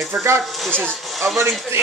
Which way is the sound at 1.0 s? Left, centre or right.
Centre.